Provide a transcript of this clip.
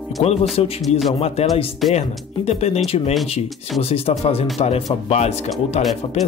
E quando você utiliza uma tela externa, independentemente se você está fazendo tarefa básica ou tarefa pesada,